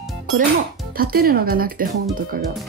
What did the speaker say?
これも立てるのがなくて、本とかが。